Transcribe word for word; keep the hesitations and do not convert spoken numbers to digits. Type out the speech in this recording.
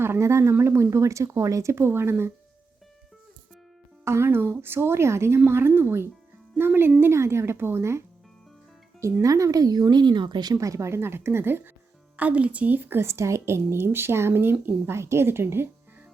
പറഞ്ഞതാ നമ്മൾ മുൻപ് പഠിച്ച കോളേജിൽ പോവാണെന്ന്. ആണോ? സോറി ആദ്യം, ഞാൻ മറന്നുപോയി. നമ്മൾ എന്തിനാ ആദ്യം അവിടെ പോകുന്നത്? ഇന്നാണ് അവിടെ യൂണിയൻ ഇനോഗ്രേഷൻ പരിപാടി നടക്കുന്നത്. അതിൽ ചീഫ് ഗസ്റ്റായി എന്നെയും ശ്യാമിനെയും ഇൻവൈറ്റ് ചെയ്തിട്ടുണ്ട്.